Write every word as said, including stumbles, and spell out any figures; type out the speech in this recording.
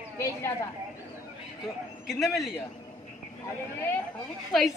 बेच रहा था। तो कितने में लिया? अरे, हम पैसा।